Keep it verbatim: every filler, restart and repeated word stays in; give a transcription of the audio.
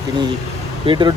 ഇനി വീട്ടിലോട്ട്.